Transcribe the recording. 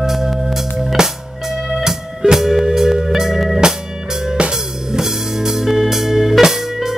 (no speech)